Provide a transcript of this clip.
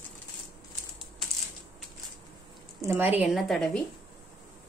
இந்த மாதிரி எண்ணெய் தடவி.